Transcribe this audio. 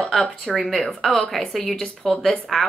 Up to remove. Oh, okay, so you just pull this out.